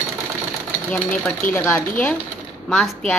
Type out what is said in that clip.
ये हमने पट्टी लगा दी है, मास्क तैयार।